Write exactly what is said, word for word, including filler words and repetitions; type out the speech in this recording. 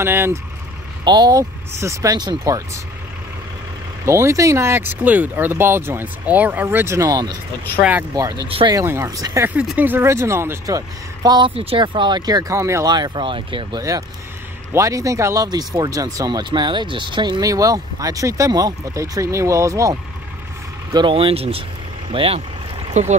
End, all suspension parts. The only thing I exclude are the ball joints, all original on this. The track bar, the trailing arms, everything's original on this truck. Fall off your chair for all I care. Call me a liar for all I care. But yeah, why do you think I love these Ford Gens so much, man? They just treat me well. I treat them well, but they treat me well as well. Good old engines. But yeah, quick little